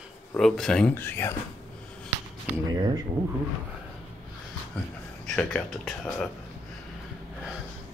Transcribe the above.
Robe things, yeah. Mirrors. Ooh. Check out the tub.